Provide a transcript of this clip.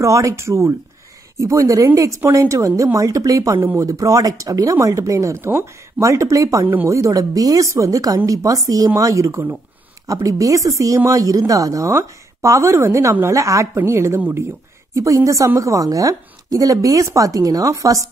Product rule. இப்போ இந்த ரெண்டு எக்ஸ்போனென்ட் வந்து மல்டிப்ளை பண்ணும்போது, ப்ராடக்ட் அப்படின்னா மல்டிப்ளைன்னு அர்த்தம், மல்டிப்ளை பண்ணும்போது இதோட பேஸ் வந்து கண்டிப்பா சேமா இருக்கணும். அப்படி பேஸ் சேமா இருந்தாதான் பவர் வந்து நம்மளால ஆட் பண்ணி எழுத முடியும். இப்போ இந்த சம்முக்கு வாங்க. இதுல பேஸ் பாத்தீங்கன்னா ஃபர்ஸ்ட்